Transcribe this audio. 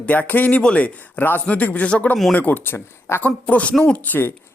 দেখেইনি বলে রাজনৈতিক বিশেষজ্ঞরা মনে করছেন। এখন প্রশ্ন উঠছে,